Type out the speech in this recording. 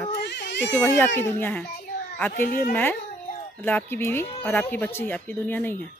क्योंकि वही आपकी दुनिया है। आपके लिए मैं, मतलब आपकी बीवी और आपकी बच्ची आपकी दुनिया नहीं है।